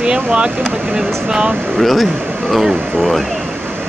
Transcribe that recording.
See him walking, looking at his phone. Really? Oh boy.